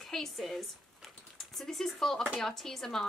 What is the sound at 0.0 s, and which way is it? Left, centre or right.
A woman's voice, centre.